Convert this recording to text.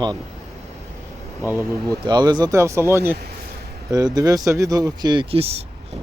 Мало би бути. Але зате в салоні дивився відгуки якісь.